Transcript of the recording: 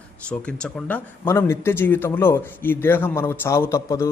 శోకించకుండా మనం నిత్య జీవితంలో ఈ దేహం మనకు చావు తప్పదు.